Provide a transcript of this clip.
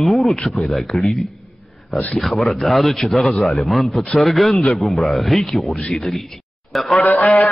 نورو څه پیدا کړی دي؟ اصلي خبره دا ده چې دغه ظالمان په څرګنده ګمراهۍ کې غورځېدلي دي. لقد.